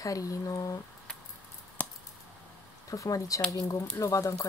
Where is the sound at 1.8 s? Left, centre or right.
Centre.